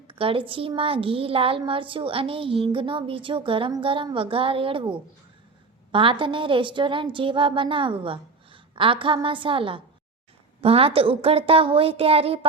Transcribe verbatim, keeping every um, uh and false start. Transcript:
કડછીમાં ઘી, લાલ મરચું અને હિંગનો બીજો ગરમ ગરમ વઘાર રેડવો. ભાતને રેસ્ટોરન્ટ જેવા બનાવવા. આખા મસાલા. ભાત ઉકળતા હોય ત્યારે.